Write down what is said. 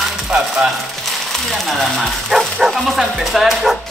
Ay, papá, mira nada más. Vamos a empezar.